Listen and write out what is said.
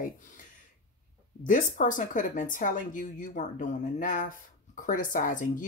This person could have been telling you you weren't doing enough, criticizing